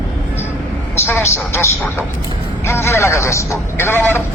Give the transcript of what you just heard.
বুঝতে পারছো? জজকোর্ট, গিঞ্জি এলাকা জজকোর্ট। এটা হলো আমার।